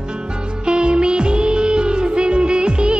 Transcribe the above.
ऐ मेरी जिंदगी।